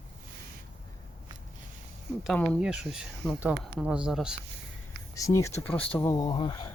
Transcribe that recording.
Ну, там он є щось, ну то у нас зараз сніг, то просто волога.